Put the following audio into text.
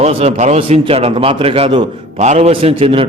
పరవశించాడు. అంత మాత్రమే కాదు, పారవశ్యం చెందిన.